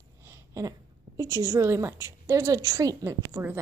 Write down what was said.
And it itches really much. There's a treatment for that.